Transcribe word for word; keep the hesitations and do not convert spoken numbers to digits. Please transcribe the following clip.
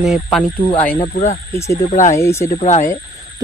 মানে পানীটো আহে না পূৰা, সেই চাইডৰ পৰা আহে, এই চাইডৰ পৰা আহে।